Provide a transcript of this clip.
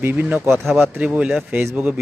বিভিন্ন কথাবার্তা বইলা ফেসবুকে।